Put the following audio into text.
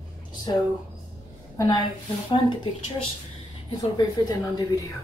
So when I will find the pictures, it will be written on the video.